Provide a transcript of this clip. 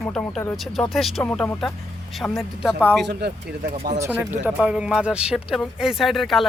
মোটা মোটা রয়েছে, যথেষ্ট মোটা মোটা। সামনের দুটা পাও, পিছনটা এটা দেখো, পিছনের দুটা পাও এবং মাজার শেপটা এবং এই সাইডের কালার।